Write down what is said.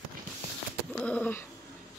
Wow.